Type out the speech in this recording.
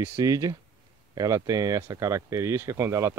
Gliricídia, ela tem essa característica quando ela está